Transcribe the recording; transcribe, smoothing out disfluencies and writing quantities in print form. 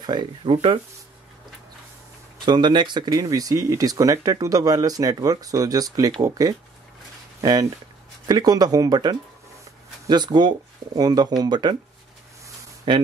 Wi-Fi router. So on the next screen we see it is connected to the wireless network. So just click OK and click on the home button. Just go on the home button and